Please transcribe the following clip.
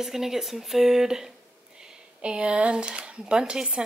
Just gonna get some food, and Bunty sent